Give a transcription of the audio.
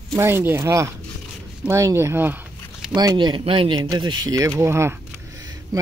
慢一点哈，慢一点哈，慢一点，慢一点，这是斜坡哈。